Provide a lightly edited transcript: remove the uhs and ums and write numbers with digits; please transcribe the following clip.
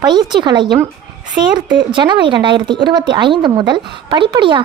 பயிற்சிகளையும் சேர்த்து ஜனவரி 2025 முதல் படிப்படியாக.